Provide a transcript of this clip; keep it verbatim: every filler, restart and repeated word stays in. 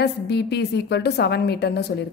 B P is equal to seven மீட்டர்னு சொல்லியிருக்காங்க.